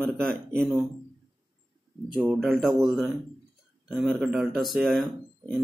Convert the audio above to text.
का NO जो delta बोल रहे हैं, टाइमर का डेल्टा से आया।